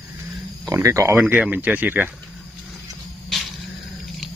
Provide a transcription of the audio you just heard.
Còn cái cỏ bên kia mình chưa xịt kìa.